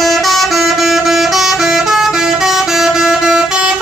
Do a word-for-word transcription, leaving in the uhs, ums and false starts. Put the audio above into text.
(no speech)